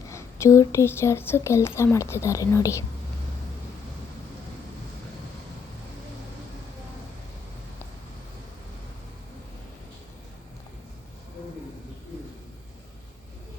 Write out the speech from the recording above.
ಚೂರು ಟೀಚರ್ಸ್ ಕೆಲಸ ಮಾಡ್ತಿದ್ದಾರೆ ನೋಡಿ.